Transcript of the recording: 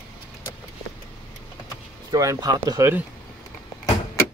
Let's go ahead and pop the hood.